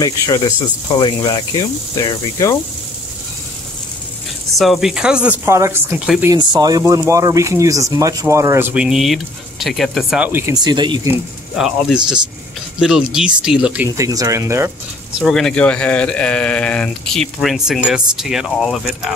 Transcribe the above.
Make sure this is pulling vacuum. There we go. So because this product is completely insoluble in water, we can use as much water as we need to get this out. We can see that you can, all these just little yeasty looking things are in there. So we're going to go ahead and keep rinsing this to get all of it out.